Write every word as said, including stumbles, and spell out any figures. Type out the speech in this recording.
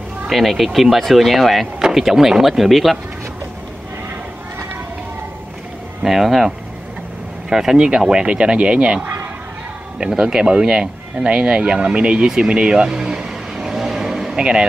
Cây này cây kim ba xưa nha các bạn. Cái chủng này cũng ít người biết lắm. Nè thấy không? So sánh với cái hột quẹt đi cho nó dễ nha. Đừng có tưởng cây bự nha. Cái này, này dòng là mini với siêu mini rồi. Mấy cây này.